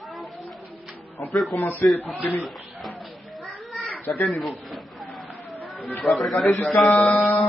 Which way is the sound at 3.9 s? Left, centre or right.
Left.